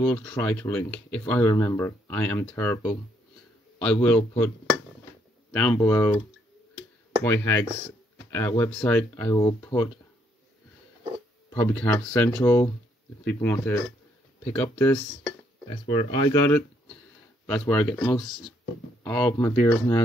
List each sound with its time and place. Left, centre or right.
0.0 s speech: centre
5.5 s speech: centre
7.2 s speech: centre
11.6 s speech: centre